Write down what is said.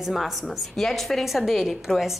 máximas. E a diferença dele pro S.